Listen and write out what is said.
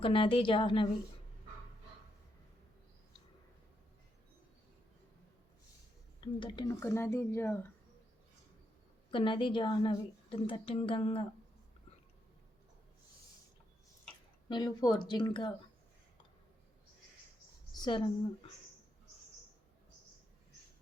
ఒక నది జాహ్నవి. 13 ఒక నది జాహ్నవి. 13 గంగా. నిలుఫోర్ జింక సరంగ.